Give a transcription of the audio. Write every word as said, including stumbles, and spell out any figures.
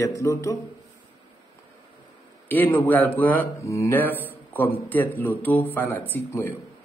Tèt loto. E nou pral pran nèf kòm tèt loto, fanatik mwen yo.